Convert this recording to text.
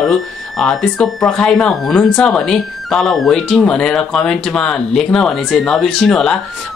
त्यसको पर्खाइमा हुनुहुन्छ भने तल वेटिङ भनेर कमेन्टमा लेख्न भने चाहिँ नबिर्सिनु होला।